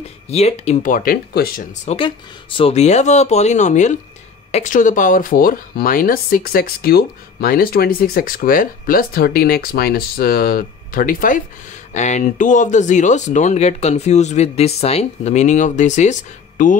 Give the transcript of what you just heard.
yet important questions. Okay, so we have a polynomial x to the power 4 minus 6x cube minus 26x square plus 13x minus 35, and two of the zeros, don't get confused with this sign. The meaning of this is 2